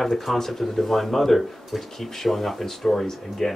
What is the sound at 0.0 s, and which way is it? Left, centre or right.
Speech, centre.